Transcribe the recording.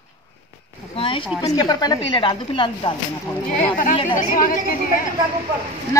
इसके ऊपर पहले पीले डाल दो, फिर लाल डाल देना थोड़ा।